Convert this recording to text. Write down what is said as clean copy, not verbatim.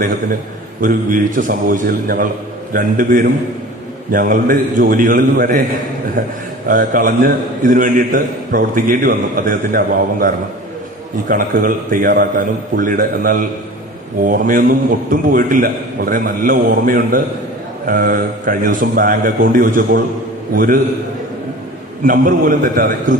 അദ്ദേഹത്തിന് ഒരു വീഴ്ച സംഭവിച്ചതിൽ ഞങ്ങൾ രണ്ടുപേരും ഞങ്ങളുടെ ജോലികളിൽ വരെ കളഞ്ഞ് ഇതിനു വേണ്ടിയിട്ട് പ്രവർത്തിക്കേണ്ടി വന്നു. അദ്ദേഹത്തിന്റെ അഭാവം കാരണം ഈ കണക്കുകൾ തയ്യാറാക്കാനും പുള്ളിയുടെ, എന്നാൽ ഓർമ്മയൊന്നും ഒട്ടും പോയിട്ടില്ല, വളരെ നല്ല ഓർമ്മയുണ്ട്. കഴിഞ്ഞ ദിവസം ബാങ്ക് അക്കൗണ്ട് ചോദിച്ചപ്പോൾ ഒരു നമ്പർ പോലും തെറ്റാതെ.